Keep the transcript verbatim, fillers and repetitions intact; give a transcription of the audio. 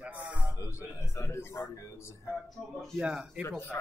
Are those uh, Q R codes? Yeah, April.